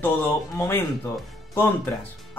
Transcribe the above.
Todo momento. Contras.